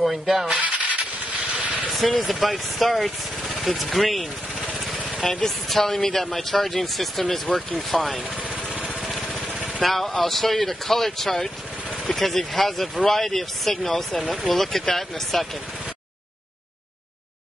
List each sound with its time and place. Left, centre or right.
0.0 s speech: centre
0.6 s vehicle: right
2.2 s speech: centre
5.2 s speech: centre
9.8 s speech: centre